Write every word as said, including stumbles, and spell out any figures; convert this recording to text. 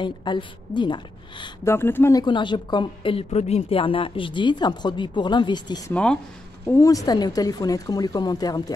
ألف دينار. Donc نتمنى يكون عجبكم ال produit نتاعنا جديد، un produit pour l'investissement، ونستناو تليفوناتكم و les commentaires نتاعكم.